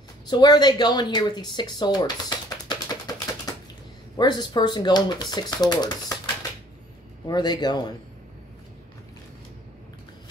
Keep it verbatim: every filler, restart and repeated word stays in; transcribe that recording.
So where are they going here with these six swords? Where's this person going with the six swords? Where are they going?